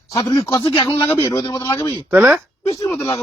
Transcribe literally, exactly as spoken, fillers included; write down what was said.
ছাত্রলীগ কছে কি এখন লাগাবি? রোদের মধ্যে লাগাবি? তাহলে বৃষ্টির মধ্যে লাগাবি।